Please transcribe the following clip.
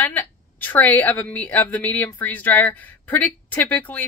One tray of the medium freeze dryer pretty typically